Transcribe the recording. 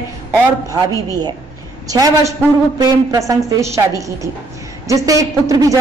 और भाभी भी है। 6 वर्ष पूर्व प्रेम प्रसंग से शादी की थी, जिससे एक पुत्र भी।